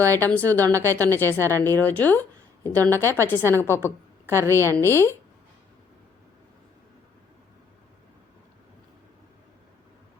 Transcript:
Items దొండకాయతోనే చేశారండి ఈరోజు. దొండకాయ పచ్చిశనగపప్పు కర్రీ అండి.